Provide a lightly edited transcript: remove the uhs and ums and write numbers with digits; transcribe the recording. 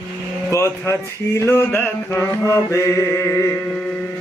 কথা ছিল দেখা হবে।